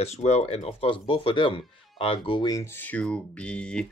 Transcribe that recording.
As well. And of course, both of them are going to be